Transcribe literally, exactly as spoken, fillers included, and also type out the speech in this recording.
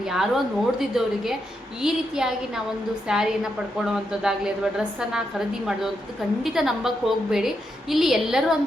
ಯಾರೋ ನೋಡ್ದಿದ್ದವರಿಗೆ ಈ ರೀತಿಯಾಗಿ ನಾವೊಂದು ಸ್ಯಾರಿಯನ್ನು ಪಡ್ಕೊಳ್ಳುವಂಥದ್ದಾಗಲಿ ಅಥವಾ ಡ್ರೆಸ್ಸನ್ನು ಖರೀದಿ ಮಾಡುವಂಥದ್ದು ಖಂಡಿತ ನಂಬಕ್ಕೆ ಹೋಗಬೇಡಿ. ಇಲ್ಲಿ ಎಲ್ಲರೂ.